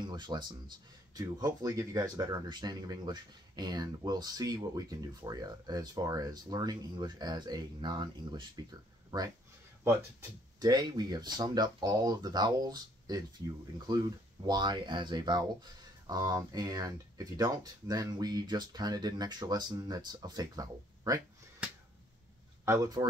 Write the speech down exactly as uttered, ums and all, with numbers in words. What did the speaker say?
English lessons to hopefully give you guys a better understanding of English, and we'll see what we can do for you as far as learning English as a non-English speaker, right? But today we have summed up all of the vowels, if you include Y as a vowel. Um, and if you don't, then we just kind of did an extra lesson that's a fake vowel, right? I look forward